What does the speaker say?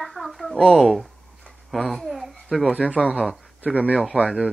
哦，好，这个我先放好，这个没有坏，对不对？